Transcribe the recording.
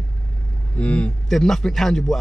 There's nothing tangible.